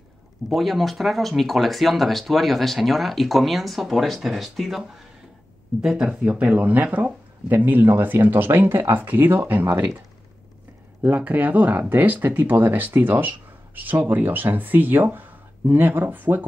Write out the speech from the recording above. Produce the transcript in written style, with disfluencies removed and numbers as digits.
Voy a mostraros mi colección de vestuario de señora y comienzo por este vestido de terciopelo negro de 1920 adquirido en Madrid. La creadora de este tipo de vestidos, sobrio, sencillo, negro, fue